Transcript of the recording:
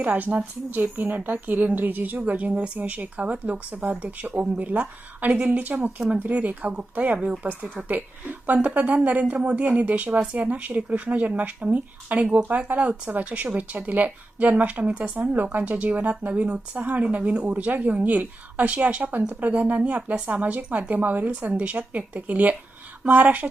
Rajnath Singh, JP Nadda, Kiren Rijiju, Gajendra Singh Shekhawat, Lok Sabha अध्यक्ष ओम बिर्ला आणि दिल्लीच्या मुख्यमंत्री रेखा गुप्ता यावेळी उपस्थित होते. पंतप्रधान नरेंद्र मोदी यांनी देशवासियांना श्रीकृष्ण जन्माष्टमी आणि गोपाळकाला उत्सवाच्या शुभेच्छा दिल्या. जन्माष्टमीचा सण लोकांच्या जीवनात नवीन उत्साह आणि नवीन ऊर्जा घेऊन येईल, अशी आशा पंतप्रधानांनी आपल्या सामाजिक माध्यमावरील संदेशात व्यक्त केली आहे. महाराष्ट्राच्या.